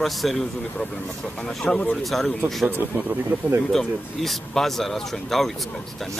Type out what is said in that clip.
სერიოზული პრობლემა ქვეყანაში, როგორიც არის უმუშევრობა. იმიტომ ის ბაზა, რაც ჩვენ დავიწყეთ და.